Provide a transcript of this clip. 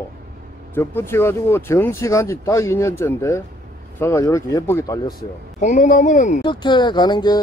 접붙여 가지고 정식한 지 딱 2년째인데 자가 이렇게 예쁘게 딸렸어요. 홍로나무는 이렇게 가는 게